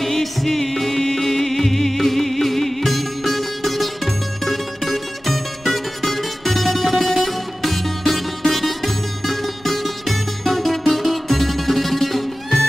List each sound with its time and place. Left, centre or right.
0.0 s music: centre